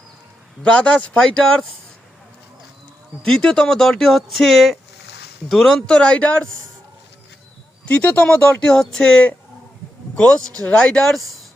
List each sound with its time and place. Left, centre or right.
0.6 s speech: centre
3.2 s speech: centre
5.8 s speech: centre
7.9 s speech: left